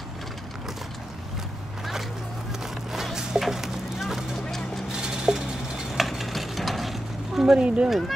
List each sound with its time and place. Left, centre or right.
2.6 s a sound: centre
4.5 s vehicle: centre
5.0 s mechanisms: centre
5.9 s mechanisms: centre
7.5 s speech: right